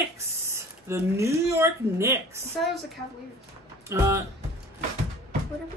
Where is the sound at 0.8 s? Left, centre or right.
Centre.